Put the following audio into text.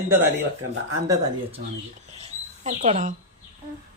എന്റെ തലി വെക്കണ്ട, എന്റെ തലി വെച്ചാണെങ്കിൽ. ആർക്കോടാ?